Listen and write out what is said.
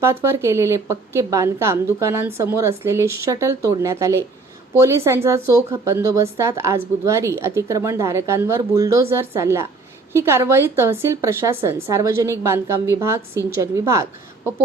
फुटपाथवर केलेले पक्के बांधकाम, दुकानांसमोर असलेले शटल तोडण्यात आले. पोलिसांचा चोख बंदोबस्तात आज बुधवारी अतिक्रमणधारकांवर बुलडोझर चालला. ही कारवाई तहसील प्रशासन, सार्वजनिक बांधकाम विभाग, सिंचन विभाग व.